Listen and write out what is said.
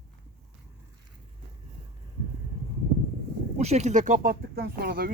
Bu şekilde kapattıktan sonra da